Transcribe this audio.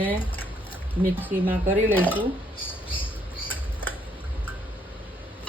મિક્સીમાં કરી લઈશું.